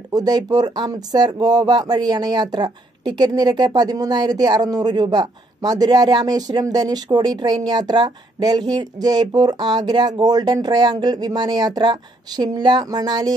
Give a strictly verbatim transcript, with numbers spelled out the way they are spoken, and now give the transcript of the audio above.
ഉദയ്പൂർ, അമൃത്സർ, ഗോവ വഴിയാണ് യാത്ര. ടിക്കറ്റ് നിരക്ക് പതിമൂന്നായിരത്തി അറുന്നൂറ് രൂപ. മധുര രാമേശ്വരം ധനുഷ്കോടി ട്രെയിൻ യാത്ര, ഡൽഹി ജയ്പൂർ ആഗ്ര ഗോൾഡൻ ട്രയാങ്കിൾ വിമാനയാത്ര, ഷിംല മണാലി.